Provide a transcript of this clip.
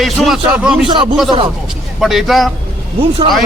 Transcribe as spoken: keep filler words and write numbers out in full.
এই সময় আমি সব কথা বলবো, বাট এটা।